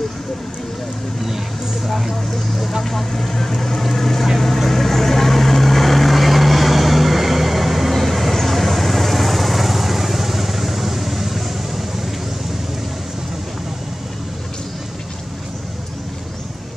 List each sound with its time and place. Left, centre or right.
1.9 s vehicle: centre
2.8 s vehicle: centre